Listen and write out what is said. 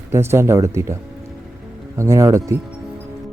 Stand അവിടെ എത്തിയിട്ടാണ്. അങ്ങനെ അവിടെ എത്തി.